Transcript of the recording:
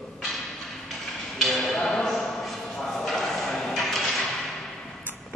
Y apretamos, paso atrás, salimos.